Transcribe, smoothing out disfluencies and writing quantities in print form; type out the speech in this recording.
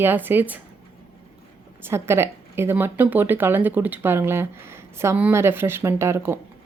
Seeds, சர்க்கரை இதை மட்டும் போட்டு கலந்து குடிச்சு பாருங்களேன், செம்ம ரெஃப்ரெஷ்மெண்ட்டாக இருக்கும்.